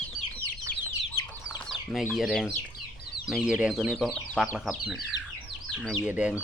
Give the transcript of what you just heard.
แม่เยียแดง แม่เยียแดงตัวนี้ก็ฟักแล้วครับนี่ แม่เยียแดง